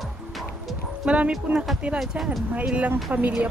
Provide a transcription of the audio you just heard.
Marami po nakatira dyan. Mga ilang pamilya.